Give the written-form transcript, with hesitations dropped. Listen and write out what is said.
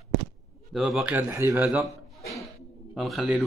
دابا باقي هذا الحليب هذا غنخليه.